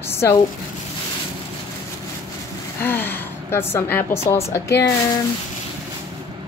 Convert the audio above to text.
Soap. Got some applesauce again.